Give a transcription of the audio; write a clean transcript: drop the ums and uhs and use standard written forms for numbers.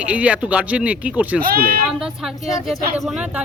এই যে এত গার্জেন নিয়ে কি করছেন স্কুলে? আমরা স্যারকে যেতে দেবো না, তার।